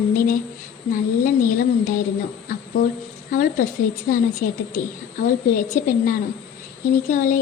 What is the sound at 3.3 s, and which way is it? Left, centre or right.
A woman's voice, left.